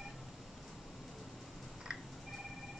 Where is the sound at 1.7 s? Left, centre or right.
Centre.